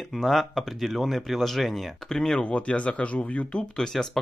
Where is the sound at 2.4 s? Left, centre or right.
Left.